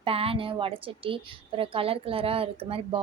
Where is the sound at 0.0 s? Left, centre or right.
Right.